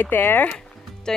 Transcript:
There.